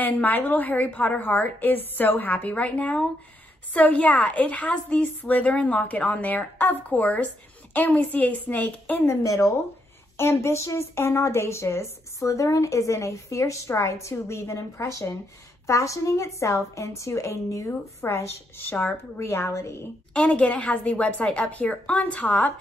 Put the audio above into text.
And my little Harry Potter heart is so happy right now. So yeah, it has the Slytherin locket on there, of course, and we see a snake in the middle. Ambitious and audacious, Slytherin is in a fierce stride to leave an impression, fashioning itself into a new, fresh, sharp reality. And again, it has the website up here on top.